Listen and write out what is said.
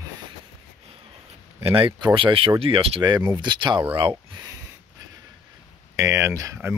And of course, I showed you yesterday, I moved this tower out. And I